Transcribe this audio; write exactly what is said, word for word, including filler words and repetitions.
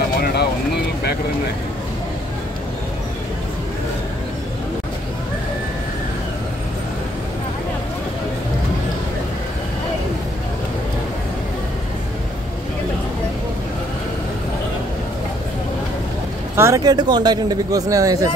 ആരൊക്കെയായിട്ട് contact ഉണ്ട് big ബോസിന് ശേഷം?